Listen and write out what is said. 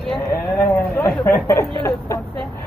Donc je comprends mieux le français.